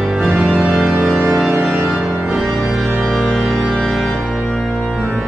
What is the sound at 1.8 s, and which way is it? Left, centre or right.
Music, centre.